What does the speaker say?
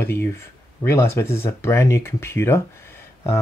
Whether you've realized, but this is a brand new computer.